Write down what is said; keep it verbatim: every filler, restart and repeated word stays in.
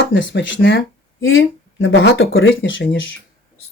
Смачне і набагато корисніше, ніж